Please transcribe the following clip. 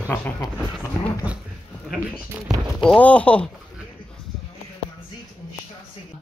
Oh!